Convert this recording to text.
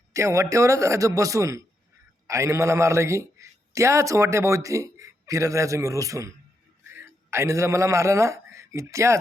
त्या वाट्यावरच राहायचो बसून. आईने मला मारलं की त्याच वाट्याभोवती फिरत राहायचो मी रुसून. आईने जर मला मारलं ना, मी त्याच.